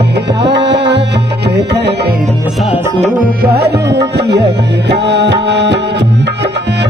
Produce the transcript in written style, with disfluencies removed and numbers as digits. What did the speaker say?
मेरी सासू करूँ।